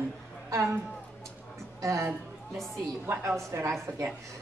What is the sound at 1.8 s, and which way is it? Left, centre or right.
Speech, right.